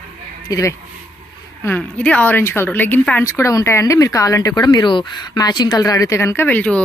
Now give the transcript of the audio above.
ఇదివే. ఇది orange colour. Legging pants కూడా ఉంటాయండి. మీరు కావాలంటే కూడా మీరు మ్యాచింగ్ కలర్ అడిగితే కనుక వీళ్ళు.